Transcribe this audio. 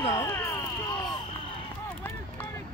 Go.